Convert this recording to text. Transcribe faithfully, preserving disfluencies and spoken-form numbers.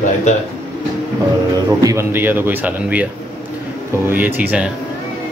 रायता है और रोटी बन रही है तो कोई सालन भी है, तो ये चीज़ें हैं।